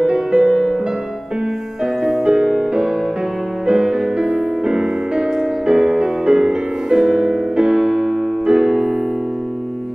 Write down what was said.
(no speech)